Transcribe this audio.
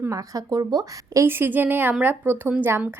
মাখা করব। এই সিজনে আমরা প্রথম জাম।